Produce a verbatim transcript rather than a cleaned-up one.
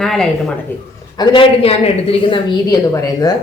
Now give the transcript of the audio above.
നാലായിട്ട് മടക്കി. അതിനായിട്ട് ഞാൻ എടുത്തിരിക്കുന്ന വീതി എന്ന് പറയുന്നത്.